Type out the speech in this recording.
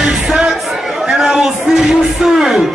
Sex, and I will see you soon.